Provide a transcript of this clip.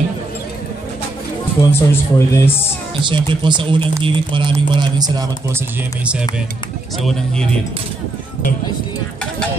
Sponsors for this. At syempre po sa Unang Hirit, maraming maraming salamat po sa GMA7 sa Unang Hirit.